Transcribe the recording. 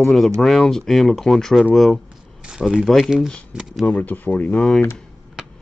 Of the Browns and Laquon Treadwell of the Vikings, number to 49.